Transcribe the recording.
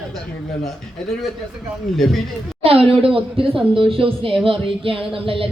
അതിന്റെ ഒരു വ്യത്യാസം കാണുന്നില്ലേ? ഫീൽ? എല്ലാവരോടും ഒത്തിരി സന്തോഷവും സ്നേഹവും അറിയിക്കുകയാണ്. നമ്മളെല്ലാവരും.